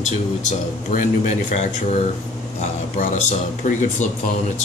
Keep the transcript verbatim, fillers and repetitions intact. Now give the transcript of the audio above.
To. It's a brand new manufacturer, uh, brought us a pretty good flip phone. It's